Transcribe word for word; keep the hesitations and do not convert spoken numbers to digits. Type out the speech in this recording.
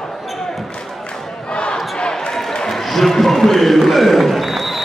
Jacoby Lynn.